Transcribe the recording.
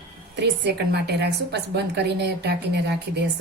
30 second માટે રાખશું, પછી બંધ કરીને ઢાંકીને રાખી દેશું.